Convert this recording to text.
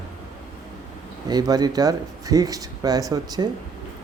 এই বাড়িটার fixed price হচ্ছে।